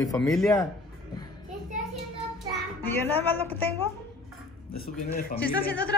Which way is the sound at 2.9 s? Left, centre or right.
Centre.